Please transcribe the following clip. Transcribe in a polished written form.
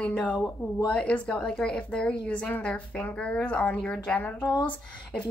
Know what is going, like, right, if they're using their fingers on your genitals, if